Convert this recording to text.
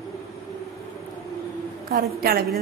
Correct അളവിൽ.